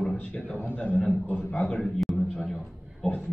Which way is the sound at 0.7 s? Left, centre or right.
Left.